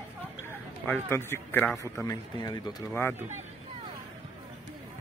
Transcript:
Olha o tanto de cravo também que tem ali do outro lado.